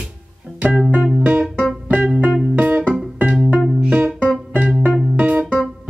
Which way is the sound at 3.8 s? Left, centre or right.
Right.